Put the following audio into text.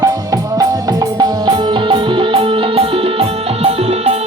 Hare Hare.